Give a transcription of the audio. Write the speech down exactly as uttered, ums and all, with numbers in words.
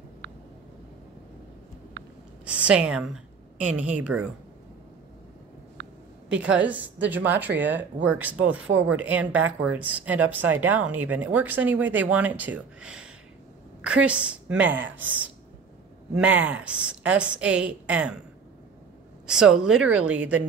Sam in Hebrew. Because the gematria works both forward and backwards and upside down even. It works any way they want it to. Christmas. Mass. S A M. So literally the